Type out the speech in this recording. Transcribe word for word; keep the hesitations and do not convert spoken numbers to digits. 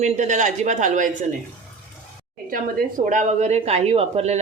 मिनटं त्याला अजिबात हलवायचं नाही. ह्याच्यामध्ये सोडा वगैरे काही वापरलेला.